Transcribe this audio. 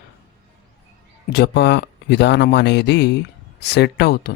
జప విధానం అనేది సెట్ అవుతుంది.